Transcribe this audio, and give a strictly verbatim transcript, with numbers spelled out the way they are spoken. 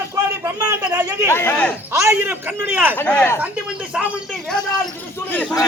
கோடி பிரம்மாண்ட நாயகி, ஆயிரம் கண்ணுடையார், சண்டி மண்டி சாமுண்டி வேதாளி திரிசூலி.